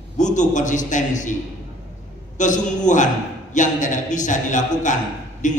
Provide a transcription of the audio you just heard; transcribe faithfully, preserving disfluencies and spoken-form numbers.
Butuh konsistensi, kesungguhan yang tidak bisa dilakukan dengan.